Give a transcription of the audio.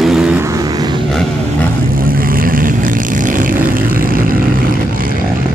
(no speech)